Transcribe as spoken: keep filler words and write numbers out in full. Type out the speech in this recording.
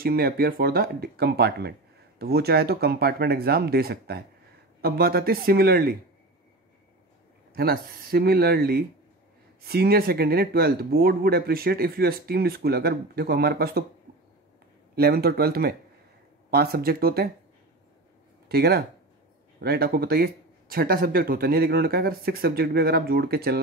May appear for the compartment, तो वो चाहे तो कंपार्टमेंट एग्जाम दे सकता है। अब बात आती है सिमिलरली, है ना, similarly senior secondary twelfth board would appreciate if you esteemed school. अगर देखो हमारे पास तो इलेवेंथ और ट्वेल्थ में पांच सब्जेक्ट होते हैं, ठीक है ना, राइट, आपको बताइए छठा सब्जेक्ट होता नहीं, लेकिन उन्होंने कहा अगर सिक्स सब्जेक्ट भी अगर आप जोड़ के चलना।